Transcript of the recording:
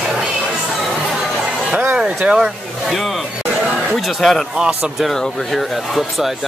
Hey, Taylor. Yeah. We just had an awesome dinner over here at Flipside.